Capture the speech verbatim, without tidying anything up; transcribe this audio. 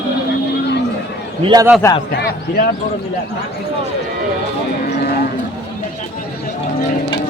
মিলাদ আছে আজকে, বিরাট বড় মিলাদ।